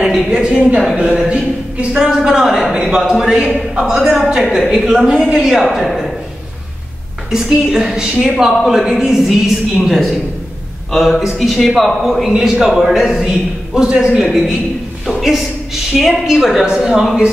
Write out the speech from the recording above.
NADPH यानी chemical energy किस तरह से बना रहे हैं, मेरी बात समझ आई है? अब अगर आप चेक करें, एक लम्हे के लिए आप चेक करें, इसकी शेप आपको लगेगी जी स्कीम जैसी, इसकी शेप आपको इंग्लिश का वर्ड है जी, उस जैसी लगेगी। तो इस शेप की वजह से हम इस